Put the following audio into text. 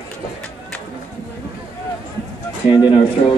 And in our throw.